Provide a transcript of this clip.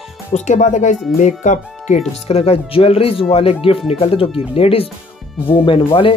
उसके बाद है guys makeup kit, जिसके अंदर गाइस ज्वेलरीज वाले गिफ्ट निकलते जो कि लेडीज वुमेन वाले।